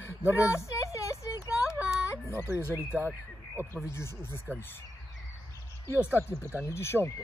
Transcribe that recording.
No więc, Proszę się szykować. No to jeżeli tak, odpowiedź już uzyskaliście. I ostatnie pytanie, dziesiąte.